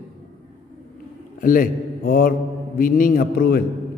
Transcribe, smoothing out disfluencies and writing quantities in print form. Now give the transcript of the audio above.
അല്ലേ? Or winning approval.